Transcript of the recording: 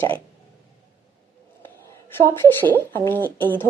সবশেষে আমি এই।